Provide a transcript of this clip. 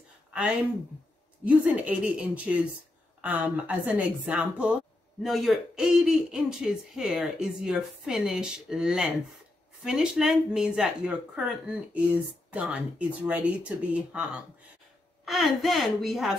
I'm using 80 inches as an example. Now your 80 inches here is your finished length. Finished length means that your curtain is done. It's ready to be hung. And then we have